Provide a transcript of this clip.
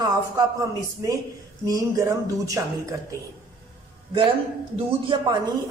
Half cup हम इसमें नीम गर्म दूध शामिल करते हैं। गर्म दूध या पानी।